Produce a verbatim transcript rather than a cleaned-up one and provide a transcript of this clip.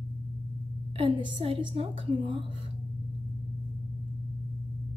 And this side is not coming off.